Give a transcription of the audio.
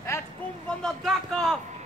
Het komt van dat dak af!